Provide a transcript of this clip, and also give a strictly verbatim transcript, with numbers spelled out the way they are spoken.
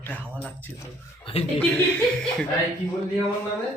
হাওয়া লাগছে তো। কি বললি আমার নামে?